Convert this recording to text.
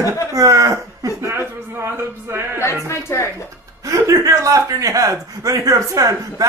That was not absurd. That's my turn. You hear laughter in your heads, then you hear absurd.